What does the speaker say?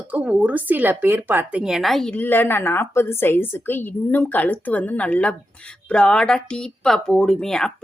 ஒரு சில பேர் பார்த்தீங்கன்னா, இல்லை நான் 40 சைஸுக்கு இன்னும் கழுத்து வந்து நல்லா ப்ராடாக டீப்பாக போடுவேன்.